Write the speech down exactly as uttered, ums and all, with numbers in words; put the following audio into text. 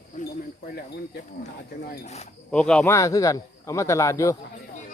มันบ่แม่นค่อยแล้วมันเจ็บขาจังหน่อยนะ โอ้ก็เอามาคือกัน เอามาตลาดอยู่